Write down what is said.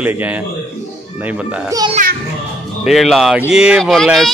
लेके आए हैं? नहीं बताया। 1.5 लाख ये बोला है।